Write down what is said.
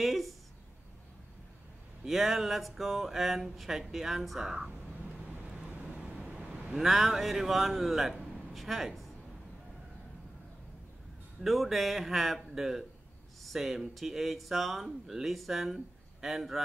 Yeah, let's go and check the answer. Now everyone, let's check. Do they have the same TH sound? Listen and write.